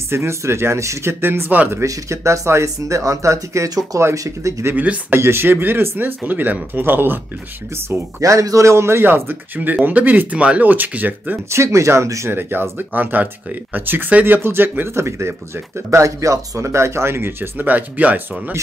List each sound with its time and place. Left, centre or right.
0.1 s speech: right
1.2 s speech: right
1.9 s speech: right
4.0 s speech: right
4.7 s speech: right
5.1 s speech: right
8.2 s speech: right
11.5 s speech: right
12.3 s speech: right
15.0 s speech: right